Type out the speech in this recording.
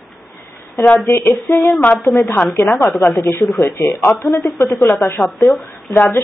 রাজ্যে এফসিআই এর মাধ্যমে ধান কেনা গতকাল থেকে শুরু হয়েছে। অর্থনৈতিক প্রতিকূলতা সত্ত্বেও রাজ্য।